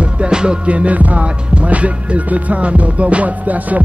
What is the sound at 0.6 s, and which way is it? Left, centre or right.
Music, right.